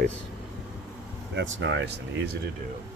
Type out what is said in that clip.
That's nice and easy to do.